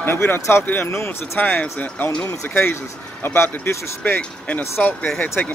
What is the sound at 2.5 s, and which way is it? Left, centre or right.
Speech, left.